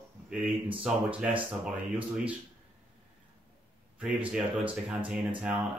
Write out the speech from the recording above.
Eating so much less than what I used to eat. Previously, I'd go into the canteen in town.